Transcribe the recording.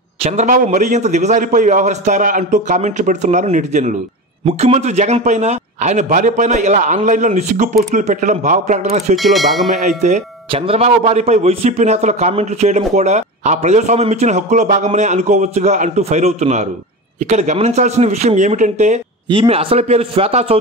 చంద్రబాబు మరీ ఇంత దిగజారిపోయి వ్యవహరిస్తారా అంటూ కామెంట్లు పెడుతున్నారు నెటిజన్లు. ముఖ్యమంత్రి జగన్ పైన, ఆయన భార్య పైన ఇలా ఆన్లైన్లో నిసిగ్గు పోస్టులు పెట్టడం భావ ప్రకటన స్వేచ్ఛలో భాగమే అయితే, చంద్రబాబు భార్యపై వైసీపీ నేతలు కామెంట్లు చేయడం కూడా ఆ ప్రజాస్వామ్యం ఇచ్చిన హక్కులో భాగమనే అనుకోవచ్చుగా అంటూ ఫైర్ అవుతున్నారు. ఇక్కడ గమనించాల్సిన విషయం ఏమిటంటే, ఈమె అసలు పేరు శ్వేతా.